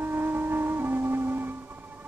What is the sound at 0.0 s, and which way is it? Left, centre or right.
Music, right.